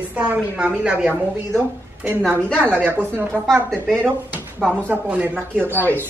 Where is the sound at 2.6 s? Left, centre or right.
Right.